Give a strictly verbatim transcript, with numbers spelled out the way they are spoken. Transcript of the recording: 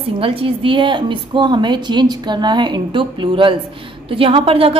Single चीज दी है, इसको हमें चेंज करना है इनटू प्लूरल्स। तो यहाँ पर जाकर।